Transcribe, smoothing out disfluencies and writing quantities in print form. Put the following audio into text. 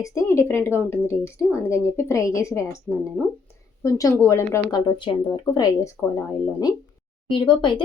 వేస్తే డిఫరెంట్గా ఉంటుంది టేస్ట్, అందుకని చెప్పి ఫ్రై చేసి వేస్తున్నాను నేను. కొంచెం golden brown colour వచ్చేంత వరకు ఫ్రై చేసుకోవాలి ఆయిల్లోనే. జీడిపప్పు అయితే.